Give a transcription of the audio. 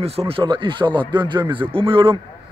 Sonuçlarla inşallah döneceğimizi umuyorum.